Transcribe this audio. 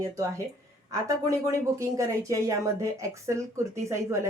येतो आहे. आता कोणी कोणी बुकिंग करायची आहे यामध्ये? एक्सेल कुर्ती साईजवाल्या.